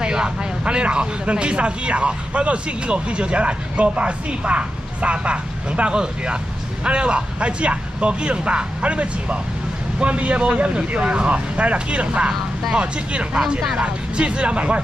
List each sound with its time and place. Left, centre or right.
0.0 s speech: centre